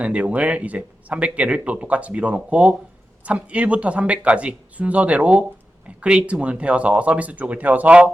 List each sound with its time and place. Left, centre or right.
0.0 s speech: centre